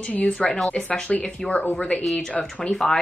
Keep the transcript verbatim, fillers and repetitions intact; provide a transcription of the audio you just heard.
To use retinol, especially if you are over the age of twenty-five.